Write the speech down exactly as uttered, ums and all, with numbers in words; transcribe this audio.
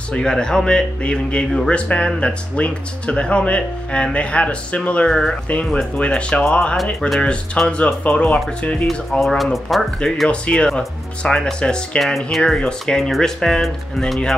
So you got a helmet, they even gave you a wristband that's linked to the helmet, and they had a similar thing with the way that Xel-Há had it, where there's tons of photo opportunities all around the park. There, you'll see a, a sign that says scan here, you'll scan your wristband, and then you have